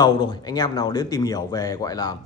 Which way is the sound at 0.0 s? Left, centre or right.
Centre.